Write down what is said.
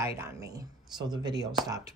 Died on me, so the video stopped.